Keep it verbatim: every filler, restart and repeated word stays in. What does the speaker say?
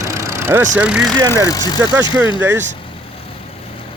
Evet sevgili izleyenlerim, Çiftetaş köyündeyiz.